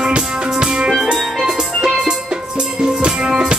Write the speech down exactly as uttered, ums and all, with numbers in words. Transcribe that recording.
(no speech)